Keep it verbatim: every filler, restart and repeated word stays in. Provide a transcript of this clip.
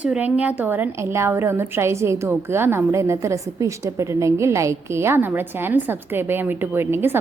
ചുരങ്ങ തോരൻ എല്ലാവരും ഒന്ന് ട്രൈ ചെയ്ത് നോക്കുക. നമ്മുടെ ഇന്നത്തെ റെസിപ്പി ഇഷ്ടപ്പെട്ടിട്ടുണ്ടെങ്കിൽ ലൈക്ക് ചെയ്യുക. നമ്മുടെ ചാനൽ സബ്സ്ക്രൈബ് ചെയ്യാൻ വിട്ടുപോയിട്ടുണ്ടെങ്കിൽ.